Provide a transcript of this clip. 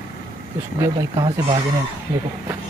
तो सुखदेव भाई कहाँ से भाग रहे हैं देखो।